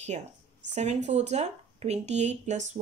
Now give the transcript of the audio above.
Here 7 4s are 28 plus